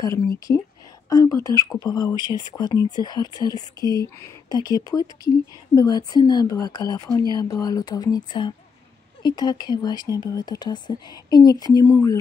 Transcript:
Karmniki, albo też kupowało się w składnicy harcerskiej takie płytki. Była cyna, była kalafonia, była lutownica. I takie właśnie były to czasy. I nikt nie mówił,